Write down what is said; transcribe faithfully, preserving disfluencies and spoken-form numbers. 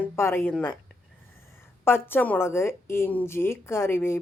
പറയുന്നത്. പച്ചമുളക്, ഇഞ്ചി, കറിവേപ്പില.